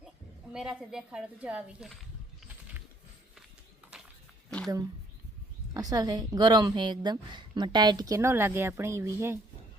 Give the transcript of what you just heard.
મેરાથી દેખાડો તો જો આવી છે, એકદમ અસલ હે, ગરમ હે એકદમ, એમાં ટાઈટ કે ન લાગે આપણે એવી હે.